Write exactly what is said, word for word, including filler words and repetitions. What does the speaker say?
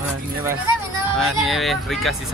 Unas nieves, unas nieves ricas y